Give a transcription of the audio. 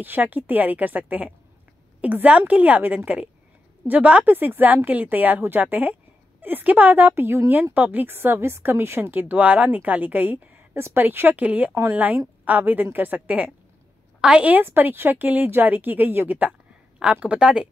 परीक्षा की तैयारी कर सकते हैं। एग्जाम के लिए आवेदन करें। जब आप इस एग्जाम के लिए तैयार हो जाते हैं, इसके बाद आप union public service commission के द्वारा निकाली गई इस परीक्षा के लिए ऑनलाइन आवेदन कर सकते हैं। आईएएस परीक्षा के लिए जारी की गई योग्यता आपको बता दें।